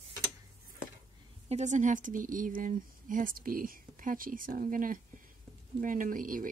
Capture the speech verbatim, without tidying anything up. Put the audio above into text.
It doesn't have to be even, it has to be patchy, so I'm gonna randomly erase.